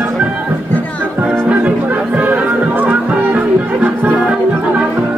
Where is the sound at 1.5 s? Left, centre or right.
Right.